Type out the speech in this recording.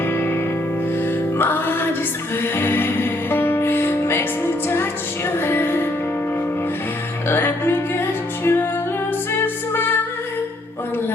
My despair makes me touch your hand. Let me get your elusive smile one.